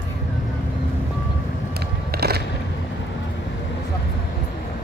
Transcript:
(no speech)